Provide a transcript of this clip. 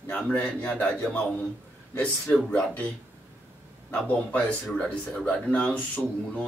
Nya mmerɛ ne adagyeɛ ma wo ho na srɛ Awurade na bɔ mpaeɛ srɛ Awurade sɛ Awurade no ansɔ wo mu na.